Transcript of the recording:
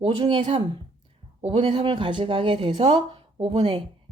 5 중에 3, 5분의 3을 가져가게 돼서 5분의